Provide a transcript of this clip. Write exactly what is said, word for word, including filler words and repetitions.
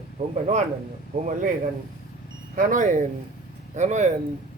ผมไปนอนนั่นผมมาเลขกัน ห้าน้อย ห้าน้อย